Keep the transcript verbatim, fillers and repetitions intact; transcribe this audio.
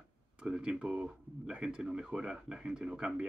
Con el tiempo la gente no mejora, la gente no cambia.